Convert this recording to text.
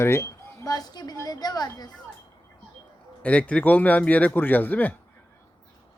Kamerayı. Başka birileri de vardır. Elektrik olmayan bir yere kuracağız, değil mi?